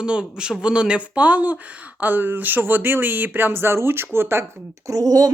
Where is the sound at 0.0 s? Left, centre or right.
Centre; by 4.4 s right.